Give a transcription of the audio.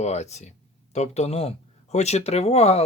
Тобто, ну, хоч і тривога,